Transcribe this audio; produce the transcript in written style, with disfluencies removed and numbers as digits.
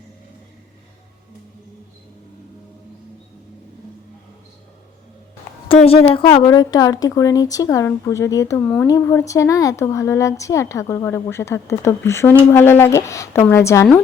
তো এই যে দেখো আবারও একটা আরতি করে নিচ্ছি, কারণ পুজো দিয়ে তো মনই ভরছে না, এত ভালো লাগছে। আর ঠাকুর ঘরে বসে থাকতে তো ভীষণই ভালো লাগে, তোমরা জানো।